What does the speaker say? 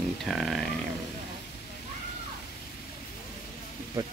Time. But